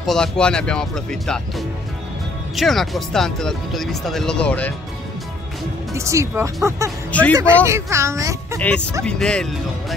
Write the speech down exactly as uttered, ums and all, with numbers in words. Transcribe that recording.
Da qua ne abbiamo approfittato. C'è una costante dal punto di vista dell'odore? Di cibo. Cibo Forse perché hai fame. E spinello.